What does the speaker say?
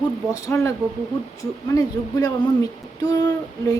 বহুত বছৰ লাগিব, বহুত যুগ, মানে যুগ বুলি কয়, মোৰ মৃত্যুলৈকে।